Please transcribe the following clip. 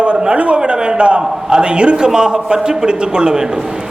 அவர் நழுவ விட வேண்டாம், அதை இறுக்கமாக பற்றி பிடித்துக் கொள்ள வேண்டும்.